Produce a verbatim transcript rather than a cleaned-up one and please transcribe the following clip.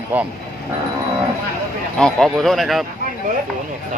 พร้อม เอาขอเบอร์โทรนะครับ ศูนย์หก